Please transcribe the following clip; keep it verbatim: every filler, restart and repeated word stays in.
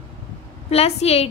plus eight.